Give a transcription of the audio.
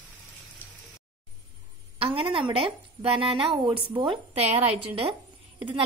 അങ്ങനെ നമ്മുടെ banana oats ball തയ്യാറായിട്ടുണ്ട്. ഇത്.